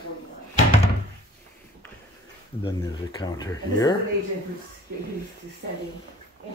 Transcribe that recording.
And then there's a counter here. And this is an agent who's sending.